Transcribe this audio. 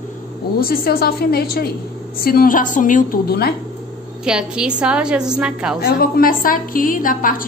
Use seus alfinetes aí. Se não já sumiu tudo, né? Que aqui só Jesus na causa. Eu vou começar aqui da parte